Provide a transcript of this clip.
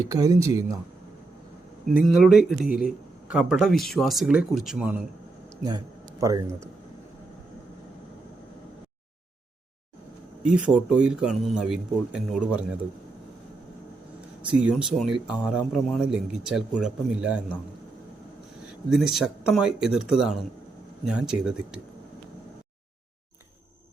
കൈകാര്യം ചെയ്യുന്ന നിങ്ങളുടെ ഇടയിലെ കപടവിശ്വാസികളെക്കുറിച്ചുമാണ് ഞാൻ പറയുന്നത്. ഈ ഫോട്ടോയിൽ കാണുന്ന നവീൻ പോൾ എന്നോട് പറഞ്ഞത് സിയോൺ സോണിൽ ആറാം പ്രമാണം ലംഘിച്ചാൽ കുഴപ്പമില്ല എന്നാണ്. ഇതിനെ ശക്തമായി എതിർത്തതാണ് ഞാൻ ചെയ്ത തെറ്റ്.